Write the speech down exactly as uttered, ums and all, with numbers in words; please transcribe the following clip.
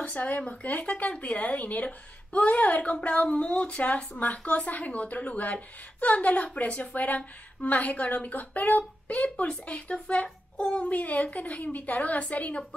Sabemos que en esta cantidad de dinero pude haber comprado muchas más cosas en otro lugar donde los precios fueran más económicos. Pero, peoples, esto fue un video que nos invitaron a hacer y no